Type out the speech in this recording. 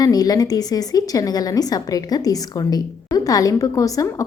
నీళ్ళని తీసేసి శనగలని సపరేట్గా తీసుకోండి. తాలింపు కోసం.